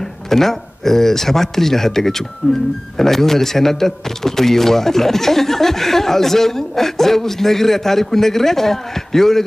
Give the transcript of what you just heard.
እና ሰባት ልጅ ነው ያሳደገችው። እና የሆነ ነገር ሲያናዳት ሶሶዬዋ ትላለች። አዎ፣ ዘቡ ውስጥ ነግሬያት፣ ታሪኩን ነግሬያት የሆነ ነገር።